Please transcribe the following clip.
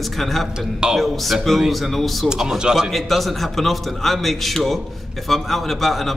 Can happen, Oh, little spills and all sorts. I'm not judging. But it doesn't happen often. I make sure if I'm out and about and I'm